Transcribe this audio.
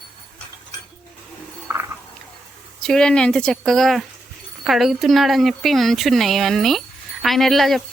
చూడండి ఎంత చక్కగా కడుగుతున్నాడు అని చెప్పి ఉంచున్నాయి ఇవన్నీ. ఆయన ఎలా.